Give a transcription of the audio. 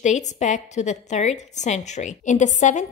Dates back to the 3rd century. In the 7th